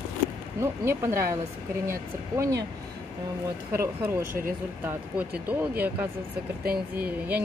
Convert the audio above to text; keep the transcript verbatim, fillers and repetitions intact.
Ну, мне понравилось укоренять циркония. Вот, хоро- хороший результат. Хоть и долгий, оказывается, гортензии. Я